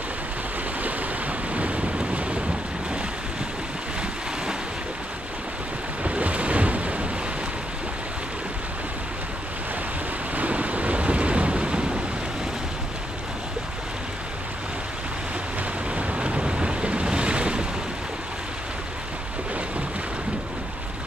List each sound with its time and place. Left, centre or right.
0.8 s wind: right
6.0 s ocean: right
10.3 s waves: right
15.9 s waves: right